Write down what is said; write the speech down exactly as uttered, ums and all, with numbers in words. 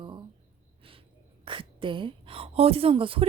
그때 어디선가 소리.